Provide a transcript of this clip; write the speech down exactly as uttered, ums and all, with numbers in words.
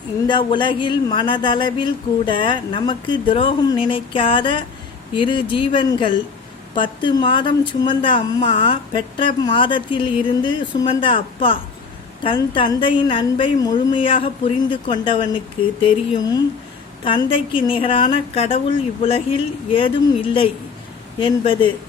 இந்த உலகில் மனதளவில் கூட நமக்கு துரோகம் நினைக்காத இரு ஜீவன்கள். பத்து மாதம் சுமந்த அம்மா, பெற்ற மாதத்தில் இருந்து சுமந்த அப்பா. தன் தந்தையின் அன்பை முழுமையாக புரிந்து கொண்டவனுக்கு தெரியும், தந்தைக்கு நிகரான கடவுள் இவ்வுலகில் ஏதும் இல்லை என்பது.